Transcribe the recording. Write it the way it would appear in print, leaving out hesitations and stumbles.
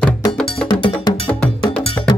(no speech)